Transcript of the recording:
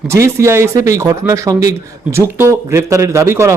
যে সিআইএসএফ এই ঘটনার সঙ্গে যুক্ত গ্রেপ্তারের দাবি করা।